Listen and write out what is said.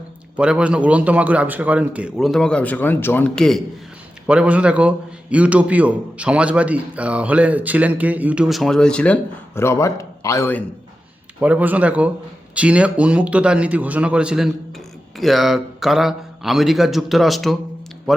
পরের প্রশ্ন, উড়ন্ত মাকড় আবিষ্কার করেন কে? উড়ন্ত মাকড় আবিষ্কার করেন জন কে। পরের প্রশ্ন দেখো, ইউটোপীয় সমাজবাদী হলে ছিলেন কে? ইউটোপীয় সমাজবাদী ছিলেন রবার্ট আয়োয়েন। পরের প্রশ্ন দেখো, চীনে উন্মুক্ততার নীতি ঘোষণা করেছিলেন কারা? আমেরিকার যুক্তরাষ্ট্র।